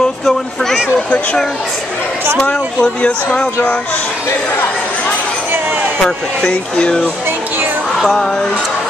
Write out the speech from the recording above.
Both go in for this little picture. Smile, Olivia. Smile, Josh. Yay. Perfect. Thank you. Thank you. Bye.